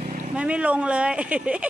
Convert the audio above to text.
ไม่ลงเลย